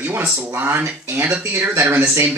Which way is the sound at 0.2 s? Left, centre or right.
Right.